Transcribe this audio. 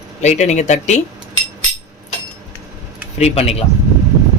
லைட்டாக நீங்கள் தட்டி ஃப்ரீ பண்ணிக்கலாம்.